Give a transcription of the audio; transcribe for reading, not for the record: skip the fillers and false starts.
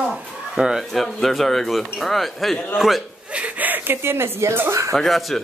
All right, yep, there's our igloo. All right, hey, quit. ¿Qué tienes, hielo? I got you.